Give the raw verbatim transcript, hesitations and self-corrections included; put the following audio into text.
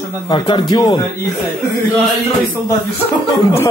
Аккордеон. І цей, і строй солдат ішов.